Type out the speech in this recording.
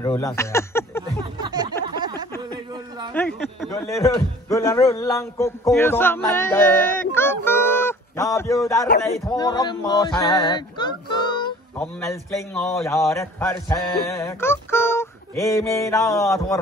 Rullan säger jag. Gullan rullan koko som en gök. Jag bjuder dig två rom och kök. Kom älskling och gör ett försök. I mina två.